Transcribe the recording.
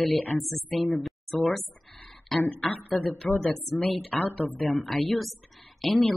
And sustainably sourced, and after the products made out of them are used, any